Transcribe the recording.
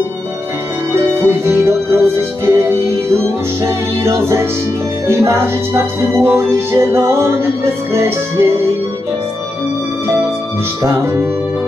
Twój widok roześpiewi duszę i roześni i marzyć na twym łonie zielonym bezkreśniej niż tam.